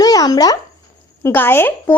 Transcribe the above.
আমরা গায়ে।